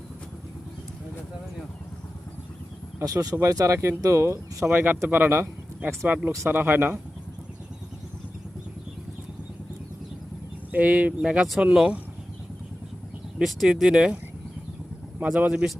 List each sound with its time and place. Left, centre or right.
3.0 s speech: right
10.7 s speech: right
11.2 s speech: centre
13.4 s speech: centre
13.7 s speech: centre
15.2 s speech: centre